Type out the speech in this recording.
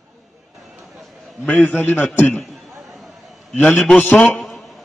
Mais ezali na ntina ya liboso.